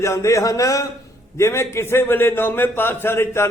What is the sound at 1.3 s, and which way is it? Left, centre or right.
A man's voice, left.